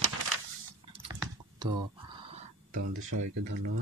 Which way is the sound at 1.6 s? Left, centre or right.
Centre.